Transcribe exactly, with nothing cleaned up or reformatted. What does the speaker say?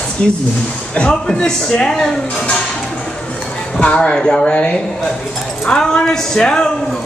Excuse me. Open the show. All right, y'all ready? I want a show.